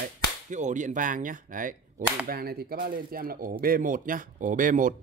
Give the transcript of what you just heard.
Đấy, cái ổ điện vàng nhá. Đấy, ổ điện vàng này thì các bác lên cho em là ổ B1 nhá, ổ B1.